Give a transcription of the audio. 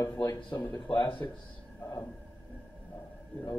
Like some of the classics, you know,